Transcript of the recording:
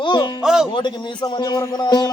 ఓటికి మీసం అందే వరకు నాయన.